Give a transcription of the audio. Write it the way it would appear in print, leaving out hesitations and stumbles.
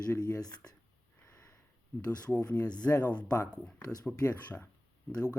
Jeżeli jest dosłownie zero w baku. To jest po pierwsze. Druga